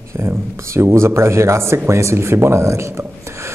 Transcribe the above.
Que se usa para gerar a sequência de Fibonacci. Então.